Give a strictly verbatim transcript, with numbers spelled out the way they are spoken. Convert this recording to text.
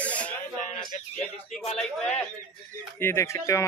ये देख सकते हो।